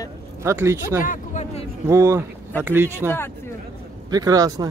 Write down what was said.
Отлично. Во, отлично. Прекрасно.